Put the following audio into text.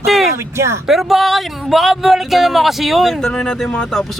Gamit niya. Pero baka balik ka naman kasi yun. Tanungin natin yung mga tao.